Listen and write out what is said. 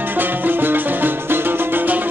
(no speech)